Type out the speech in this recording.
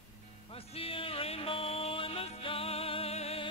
I see a rainbow in the sky.